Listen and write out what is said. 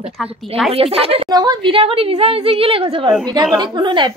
নহয়, পিঠা গুটি মিছা মিছি কেলে কৈছে বাৰু? পিঠা গুটি কোনো নাই।